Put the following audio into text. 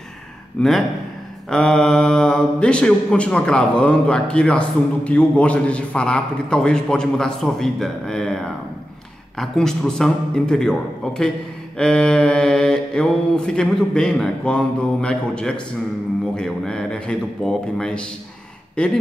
Né? Deixa eu continuar gravando aquele assunto que eu gosto de falar, porque talvez pode mudar a sua vida. A construção interior, ok? Eu fiquei muito bem, né, quando o Michael Jackson morreu, né? Ele é rei do pop, mas ele